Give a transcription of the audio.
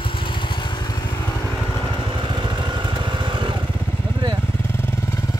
Bener ya?